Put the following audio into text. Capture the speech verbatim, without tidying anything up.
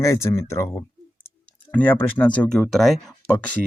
सांगायचं मित्र हो. आणि या प्रश्नाचं योग्य उत्तर आहे पक्षी.